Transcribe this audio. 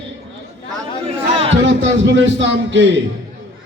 জনাব তাজমুল ইসলামকে।